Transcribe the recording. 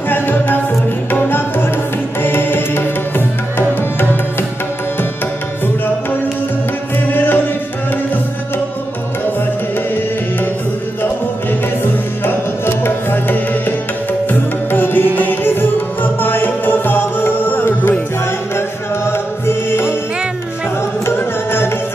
খেলনা করিব না ধরণীতে। দুঃখ দিনের দুঃখ পাইব পাবো, চাই না শান্তি।